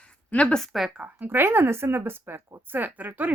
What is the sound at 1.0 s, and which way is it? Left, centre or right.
Speech, right.